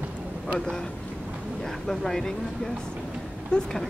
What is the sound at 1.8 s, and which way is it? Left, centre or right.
Speech, centre.